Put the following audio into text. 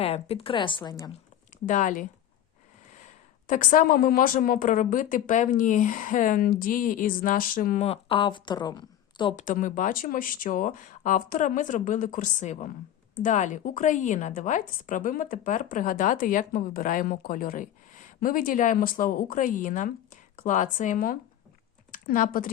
Підкреслення. Далі. Так само ми можемо проробити певні дії із нашим автором. Тобто ми бачимо, що автора ми зробили курсивом. Далі, Україна. Давайте спробуємо тепер пригадати, як ми вибираємо кольори. Ми виділяємо слово "Україна", клацаємо на потрібне.